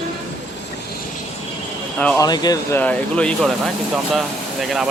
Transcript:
অনেকের এগুলো ই করে না, কিন্তু আমরা দেখেন আবার।